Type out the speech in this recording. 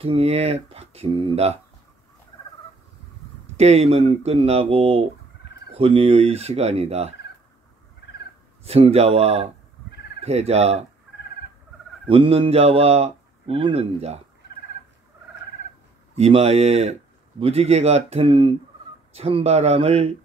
퉁이에 박힌다. 게임은 끝나고 권위의 시간이다. 승자와 패자, 웃는 자와 우는 자, 이마에 무지개 같은 찬바람을.